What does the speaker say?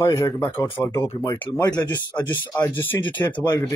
Hi, here, go back out for Dopey Michael. Michael, I just seen you tape the while.